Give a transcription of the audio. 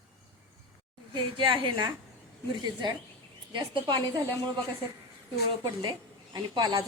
हे जे आहे ना मिरचीचं झाड, जास्त पाणी झाल्यामुळं बघा कसं पिवळं पडले आणि पाला.